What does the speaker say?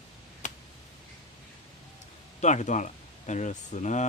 断是断了，但是死呢。